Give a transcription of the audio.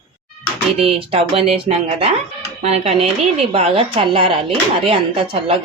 ఇది స్టవ్ బంద్ చేసినాం కదా, మనకు అనేది ఇది బాగా చల్లారాలి. మరి అంత చల్లగా.